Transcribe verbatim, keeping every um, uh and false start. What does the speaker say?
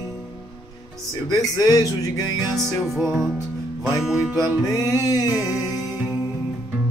Seu desejo de ganhar seu voto vai muito além.